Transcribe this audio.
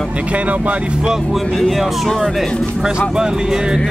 And can't nobody fuck with me, yeah, I'm sure of that. Press a button, leave everything.